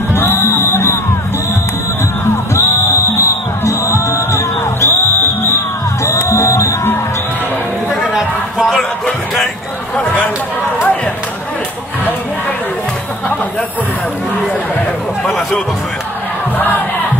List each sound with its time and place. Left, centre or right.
0.1 s music: left
2.2 s music: left
6.0 s music: left
8.1 s a sound: centre
8.7 s a sound: centre
15.2 s music: centre